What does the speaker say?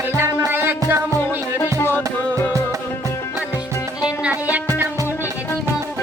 পাইলাম না একটা মনের মতো। মানুষ মিলে না একটা মনের মতো।